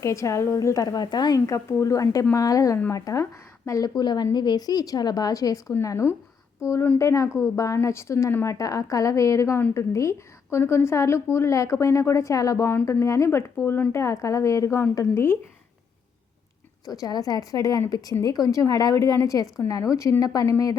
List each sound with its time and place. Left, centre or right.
0.0 s a woman's voice: left
0.7 s a woman's voice: left
1.5 s a woman's voice: left
8.4 s a woman's voice: left
12.8 s a woman's voice: left
15.1 s speech: left
17.0 s a woman's voice: left